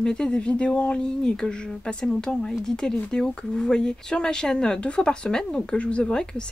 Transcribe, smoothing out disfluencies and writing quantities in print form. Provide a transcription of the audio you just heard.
Mettais des vidéos en ligne et que je passais mon temps à éditer les vidéos que vous voyez sur ma chaîne deux fois par semaine, donc je vous avouerai que c'est